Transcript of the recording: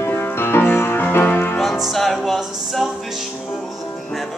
Once I was a selfish fool who never